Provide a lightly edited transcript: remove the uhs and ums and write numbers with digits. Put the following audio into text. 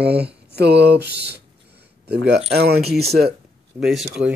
Phillips. They've got Allen key set, basically.